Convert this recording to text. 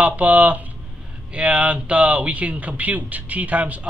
Kappa, and we can compute T times